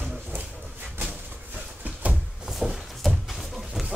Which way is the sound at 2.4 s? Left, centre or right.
Centre.